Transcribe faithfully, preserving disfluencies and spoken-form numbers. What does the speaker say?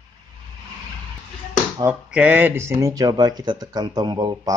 Oke, di sini coba kita tekan tombol power.